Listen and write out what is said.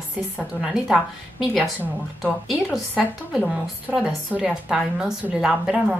Stessa tonalità, mi piace molto. Il rossetto ve lo mostro adesso real time sulle labbra, non